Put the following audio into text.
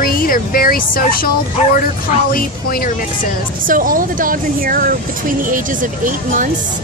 They're very social, border collie pointer mixes. So all of the dogs in here are between the ages of 8 months.